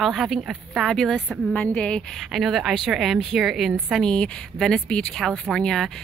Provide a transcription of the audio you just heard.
All having a fabulous Monday. I know that I sure am here in sunny Venice Beach, California.